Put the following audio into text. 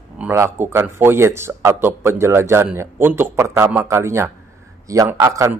Melakukan voyage atau penjelajahannya untuk pertama kalinya yang akan